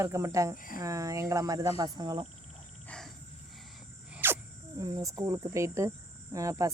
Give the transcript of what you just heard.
இருக்க மாட்டாங்க. எங்களை மாதிரி தான் பசங்களும். ஸ்கூலுக்கு போயிட்டு.